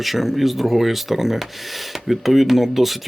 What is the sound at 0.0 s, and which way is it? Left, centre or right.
Speech, centre.